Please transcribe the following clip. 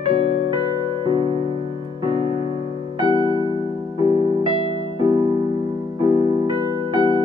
(no speech)